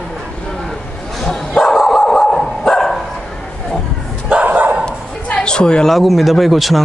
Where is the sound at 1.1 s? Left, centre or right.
Centre.